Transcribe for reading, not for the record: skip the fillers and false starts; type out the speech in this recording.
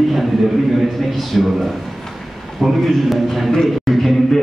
Kendilerini yönetmek istiyorlar. Bunun yüzünden kendi ülkenin.